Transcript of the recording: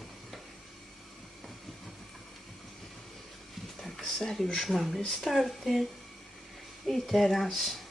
Tak, ser już mamy starty. I teraz